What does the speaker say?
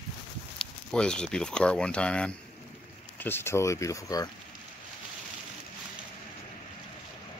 Boy, this was a beautiful car at one time, man. Just a totally beautiful car.